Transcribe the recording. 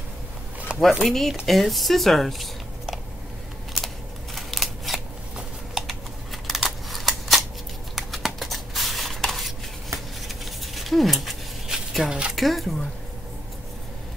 What we need is scissors. Got a good one.